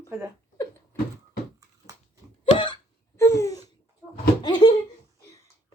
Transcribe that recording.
Hadi.